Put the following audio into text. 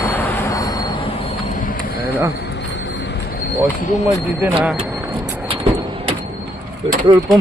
Washroom तिथे ना petrol pump.